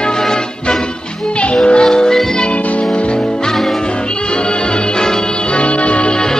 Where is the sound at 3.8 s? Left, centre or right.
Left.